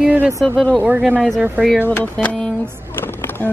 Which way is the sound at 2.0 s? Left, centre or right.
Centre.